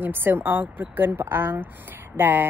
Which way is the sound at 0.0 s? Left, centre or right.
Right.